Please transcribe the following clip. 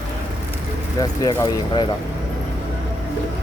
เลือกเอาเองก็ได้ดอก